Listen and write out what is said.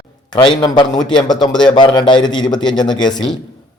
Crime number 189/2025 എന്ന കേസിൽ.